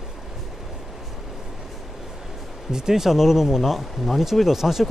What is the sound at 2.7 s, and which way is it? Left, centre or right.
Speech, centre.